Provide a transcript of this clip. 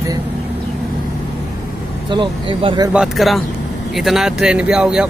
चलो एक बार फिर बात करा, इतना ट्रेन भी आ गया।